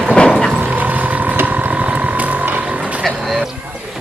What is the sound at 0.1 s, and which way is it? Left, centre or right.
Vehicle, centre.